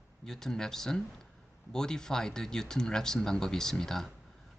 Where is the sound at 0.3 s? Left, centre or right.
Centre.